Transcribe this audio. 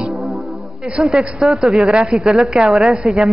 Es un texto autobiográfico, es lo que ahora se llama.